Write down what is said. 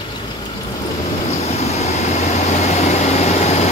(no speech)